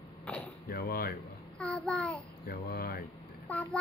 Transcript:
やばいわ。やばい。やばいって。